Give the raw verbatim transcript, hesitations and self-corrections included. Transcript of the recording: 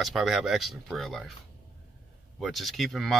Probably have an excellent prayer life. But just keep in mind,